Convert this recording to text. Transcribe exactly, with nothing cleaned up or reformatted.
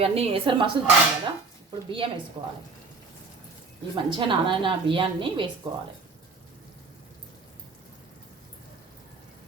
ఇవన్నీ ఎసరు మసులుతాయి కదా, ఇప్పుడు బియ్యం వేసుకోవాలి. ఈ మంచిగా నానైన బియ్యాన్ని వేసుకోవాలి.